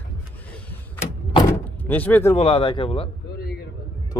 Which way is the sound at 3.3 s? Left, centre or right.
Left.